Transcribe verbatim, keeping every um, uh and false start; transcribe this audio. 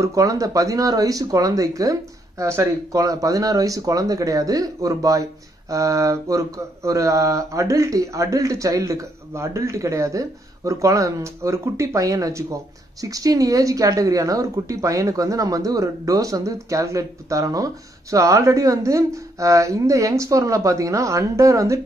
ஒரு குழந்தை பதினாறு வயசு குழந்தைக்கு, சாரி, பதினாறு வயசு குழந்தை கிடையாது, ஒரு பாய், ஒரு ஒரு அடல்ட் அடல்ட் சைல்டுக்கு, அடல்ட் கிடையாது, ஒரு குழ ஒரு குட்டி பையன் வச்சுக்கோ, சிக்ஸ்டீன் ஏஜ் கேட்டகரியான ஒரு குட்டி பையனுக்கு வந்து நம்ம வந்து ஒரு டோஸ் வந்து கால்குலேட் தரணும். ஸோ ஆல்ரெடி வந்து இந்த யங்ஸ் ஃபார்முலா பார்த்தீங்கன்னா அண்டர் வந்து.